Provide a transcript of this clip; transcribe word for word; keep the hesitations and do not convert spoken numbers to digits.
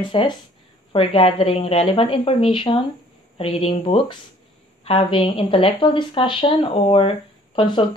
For gathering relevant information, reading books, having intellectual discussion, or consultation.